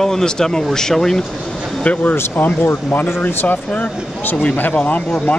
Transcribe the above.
Well, in this demo, we're showing BittWare's onboard monitoring software. So we have an onboard